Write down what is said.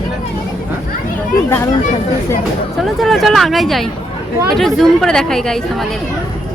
কি দারুণ সাজিয়েছে। চলো চলো চলো, আগাই যাই, একটু জুম করে দেখাই গাইস তোমাদের।